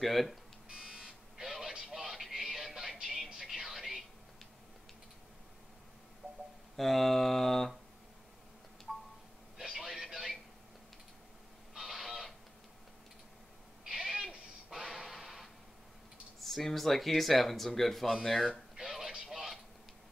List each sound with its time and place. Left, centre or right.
0.0 s speech: centre
0.7 s buzzer: centre
1.0 s buzzer: centre
1.7 s television: centre
2.3 s music: centre
6.8 s speech: centre
8.9 s a sound: centre
11.7 s fowl: centre
13.8 s owl: centre
14.8 s a sound: centre
16.3 s speech: centre
18.8 s a sound: centre